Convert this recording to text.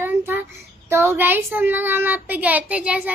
था। तो गाइस हम लोग वहाँ पे गए थे, जैसा।